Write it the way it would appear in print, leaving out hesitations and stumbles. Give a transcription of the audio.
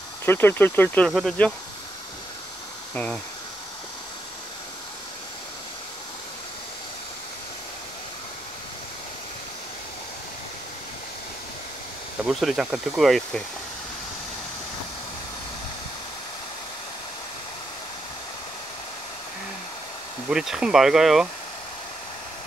쫄쫄쫄쫄쫄 흐르죠? 자, 물소리 잠깐 듣고 가겠어요. 물이 참 맑아요.